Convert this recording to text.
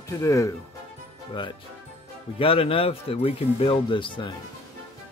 To do, but we got enough that we can build this thing.